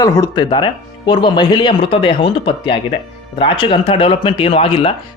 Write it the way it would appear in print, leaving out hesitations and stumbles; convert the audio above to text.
ಹುಡುಕ್ತಾ ಇದ್ದಾರೆ. ಓರ್ವ ಮಹಿಳೆಯ ಮೃತದೇಹ ಒಂದು ಪತ್ತೆಯಾಗಿದೆ. ಅದರ ಆಚೆಗೆ ಅಂಥ ಡೆವಲಪ್ಮೆಂಟ್ ಏನೂ ಆಗಿಲ್ಲ.